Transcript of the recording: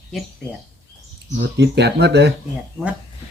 78 โอ้ติดแปดหมดเลย แปดหมด